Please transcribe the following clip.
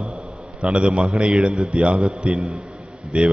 தனது மகனை இழந்த தியாகத்தின் தேவ.